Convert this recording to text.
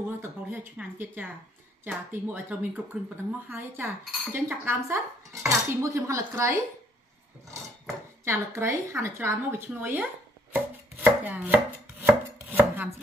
ទឹកប្រហុកនេះឲ្យឆ្ងាញ់ទៀតចា។ ចាទី1ឲ្យត្រូវមានគ្រប់គ្រឿងប៉ុណ្ណឹងមកហើយចា។ អញ្ចឹងចាប់ដើមសិនចា។ ទី1ខ្ញុំហាន់លក្រៃចា លក្រៃហាន់ឲ្យច្រើនមកវាឈ្ងុយចា។ ហាន់។